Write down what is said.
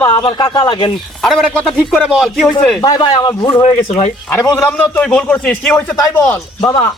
আমার কাকা লাগেন। আরে বেটা, কথা ঠিক করে বল, কি হয়েছে? ভাই ভাই, আমার ভুল হয়ে গেছে ভাই। আরে বুঝলাম না, তুই ভুল করছিস, কি হয়েছে তাই বল। বাবা।